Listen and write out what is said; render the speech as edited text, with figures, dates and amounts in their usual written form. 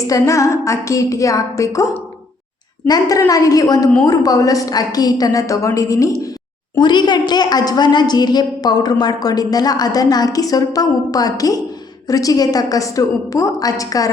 ಪೇಸ್ಟನ್ನು ಅಕ್ಕಿ ಹಿಟ್ಟಿಗೆ ಹಾಕಬೇಕು. ನಂತರ ನಾನಿಲ್ಲಿ ಒಂದು 3 ಬೌಲಷ್ಟು ಅಕ್ಕಿ ಹಿಟ್ಟನ್ನು ತೊಗೊಂಡಿದ್ದೀನಿ. ಹುರಿಗಡಲೆ, ಅಜ್ವಾನ, ಜೀರಿಗೆ ಪೌಡ್ರ್ ಮಾಡ್ಕೊಂಡಿದ್ನಲ್ಲ, ಅದನ್ನು ಹಾಕಿ ಸ್ವಲ್ಪ ಉಪ್ಪು ಹಾಕಿ, ರುಚಿಗೆ ತಕ್ಕಷ್ಟು ಉಪ್ಪು, ಅಚ್ಕಾರ.